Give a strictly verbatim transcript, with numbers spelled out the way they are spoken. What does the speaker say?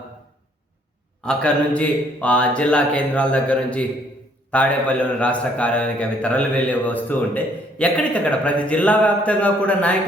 అక్కడ నుంచి ఆ జిల్లా కేంద్రాల దగ్గర నుంచి తాడేపల్లిలోని రాష్ట్ర కార్యాలయానికి అవి తరలి వెళ్ళి వస్తూ ఉంటే, ఎక్కడికక్కడ ప్రతి జిల్లా వ్యాప్తంగా కూడా నాయకులు.